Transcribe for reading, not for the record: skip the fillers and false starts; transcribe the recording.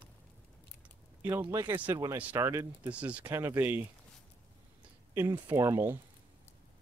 You know, like I said when I started, this is kind of a informal.